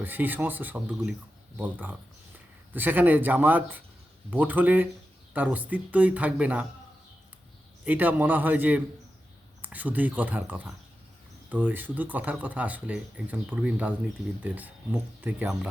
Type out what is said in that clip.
সেই সমস্ত শব্দগুলি বলতে হবে। তো সেখানে জামাত ভোট হলে তার অস্তিত্বই থাকবে না, এটা মনে হয় যে শুধুই কথার কথা। তো শুধু কথার কথা আসলে একজন প্রবীণ রাজনীতিবিদদের মুখ থেকে আমরা।